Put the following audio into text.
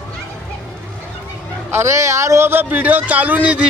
अरे यार वो तो वीडियो चालू नहीं थी।